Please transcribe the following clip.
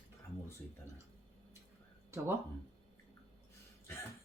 다 먹을 수 있다, 나. 저거? 응.